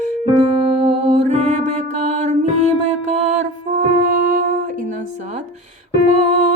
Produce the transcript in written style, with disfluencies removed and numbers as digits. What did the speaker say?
До, ре, бекар, мі, бекар, фа. І назад. Фа.